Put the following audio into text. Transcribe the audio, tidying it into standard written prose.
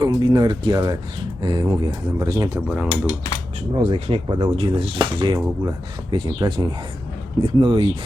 Kombinerki, ale mówię, zamarznięte, bo rano był przymrozek, śnieg padał, dziwne rzeczy się dzieją w ogóle, kwiecień, plecień. No i